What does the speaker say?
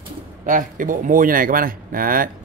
Đây, cái bộ môi như này các bác này. Đấy.